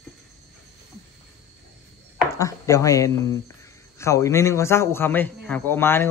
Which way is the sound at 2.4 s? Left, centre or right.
Centre.